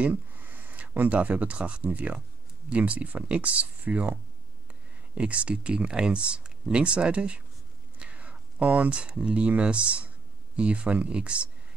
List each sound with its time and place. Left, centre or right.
0.0 s a sound: right
0.9 s speech: right
5.1 s speech: right